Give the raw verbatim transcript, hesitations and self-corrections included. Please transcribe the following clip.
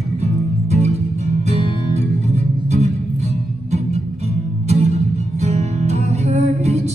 I heard.